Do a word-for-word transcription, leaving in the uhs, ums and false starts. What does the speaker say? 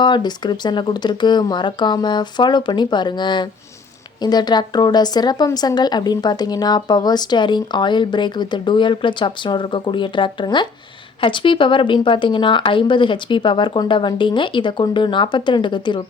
டிஸ்கிரிப்ஷனில் கொடுத்துருக்கு, மறக்காமல் ஃபாலோ பண்ணி பாருங்கள். இந்த டிராக்டரோட சிறப்பம்சங்கள் அப்படின்னு பார்த்தீங்கன்னா power steering, oil brake with dual clutch ஆப்ஷனோட இருக்கக்கூடிய டிராக்டருங்க. ஹெச்பி பவர் அப்படின்னு பார்த்தீங்கன்னா ஐம்பது ஹெச்பி பவர் கொண்ட வண்டிங்க. இதை கொண்டு நாற்பத்தி ரெண்டு கத்தி.